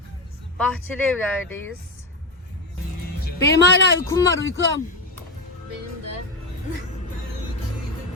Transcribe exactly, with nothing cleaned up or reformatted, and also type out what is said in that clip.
Bahçeli evlerdeyiz. Benim hala uykum var, uykum. Benim de.